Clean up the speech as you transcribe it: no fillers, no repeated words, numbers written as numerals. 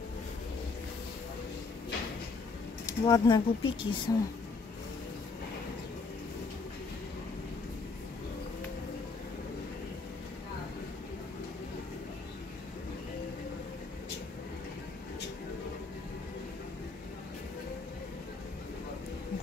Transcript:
Ładne gupiki są.